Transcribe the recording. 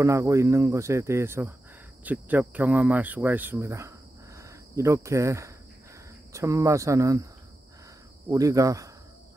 일어나고 있는 것에 대해서 직접 경험할 수가 있습니다. 이렇게 천마산은 우리가